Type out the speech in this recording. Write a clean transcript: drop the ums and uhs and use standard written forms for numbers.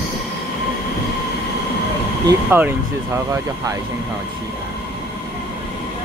1207才会叫海线看七。